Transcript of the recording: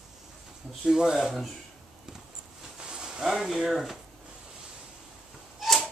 Let's see what happens. Out of gear.